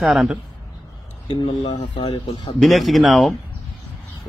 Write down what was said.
40. Inna Allaha faaliqul habbi. Bi nekk ci ginnaawam.